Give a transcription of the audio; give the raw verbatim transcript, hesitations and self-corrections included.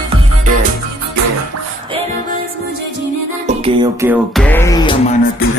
Yeah, yeah. Okay okay okay, अमानत तू।